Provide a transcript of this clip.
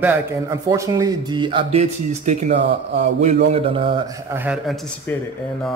Back, and unfortunately the update is taking way longer than I had anticipated, and